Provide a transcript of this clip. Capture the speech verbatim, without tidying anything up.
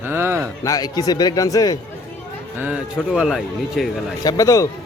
হ্যাঁ। না, কিসে ব্রেক ডান্সে? হ্যাঁ, ছোটবেলায় নিচে গেলায়। চাপবে তো।